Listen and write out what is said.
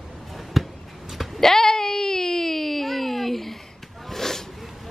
Yay!